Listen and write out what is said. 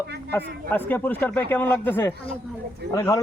আজকে পুরস্কার পেয়ে কেমন লাগতেছে? অনেক ভালো। অনেক ভালো।